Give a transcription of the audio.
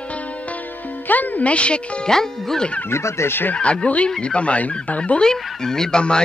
כאן משק גן גורים. מי בדשא? עגורים. מי במים? ברבורים. מי במים?